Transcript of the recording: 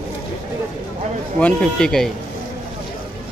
150 का है.